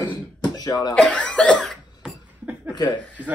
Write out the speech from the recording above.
Shout out. Okay.